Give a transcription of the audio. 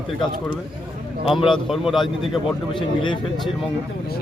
কাজ করবে। আমরা ধর্ম রাজনীতিকে বড্ড বেশি মিলিয়ে ফেলছি এবং।